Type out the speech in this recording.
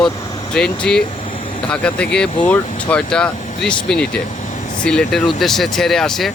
ট্রেনটি ঢাকা থেকে ভোর 6টা 30 মিনিটে সিলেটের উদ্দেশ্যে ছেড়ে আসে।